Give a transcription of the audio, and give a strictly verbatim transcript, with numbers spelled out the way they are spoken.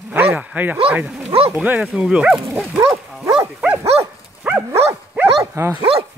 Ajda, ajda, ajda. Pogledaj da sam ubio. A?